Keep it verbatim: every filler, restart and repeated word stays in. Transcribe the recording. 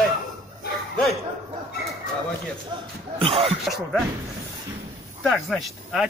Дай! Молодец. Пошло, да? Так, значит, а